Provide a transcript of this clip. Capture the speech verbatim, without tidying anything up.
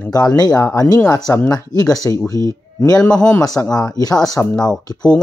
Gal nei a aning a chamna iga sei u hi melma ho masanga i hla sam nau ki phung.